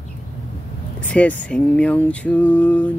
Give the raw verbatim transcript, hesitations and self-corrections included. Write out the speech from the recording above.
새 생명 주.